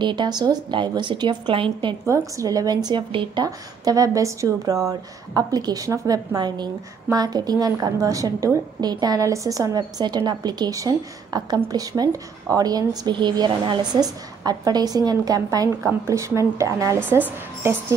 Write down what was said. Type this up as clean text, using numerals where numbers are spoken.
Data source, diversity of client networks, relevancy of data, the web is too broad. Application of web mining, marketing and conversion tool, data analysis on website and application, accomplishment, audience behavior analysis, advertising and campaign accomplishment analysis, testing.